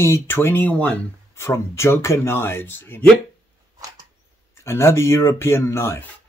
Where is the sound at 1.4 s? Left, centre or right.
Left.